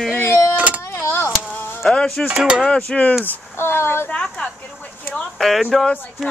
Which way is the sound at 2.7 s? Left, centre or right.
Left.